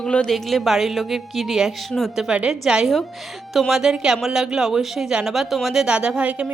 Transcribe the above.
ওগুলো দেখলে বাড়ির লোকের কী রিয়াকশন হতে পারে। যাই হোক, তোমাদের কেমন লাগলো অবশ্যই জানাবা। তোমাদের দাদাভাইকে আমি।